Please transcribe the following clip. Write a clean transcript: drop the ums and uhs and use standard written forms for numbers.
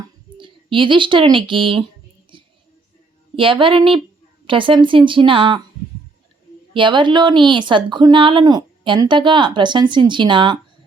యుధిష్ఠిరునికి ఎవరిని ప్రశంసించినా, ఎవరిలోని సద్గుణాలను ఎంతగా ప్రశంసించినా.